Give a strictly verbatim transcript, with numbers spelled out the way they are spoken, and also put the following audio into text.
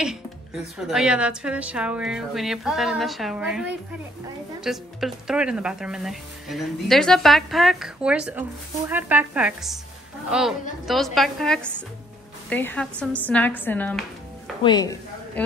It's for the. Oh yeah, that's for the shower. We need to put that in the shower. Where do we put it? Just put, throw it in the bathroom in there. And then these There's a backpack. Where's, oh, who had backpacks? Oh, those backpacks, they had some snacks in them. Wait.